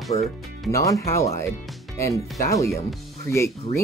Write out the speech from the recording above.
Copper, non-halide, and thallium create green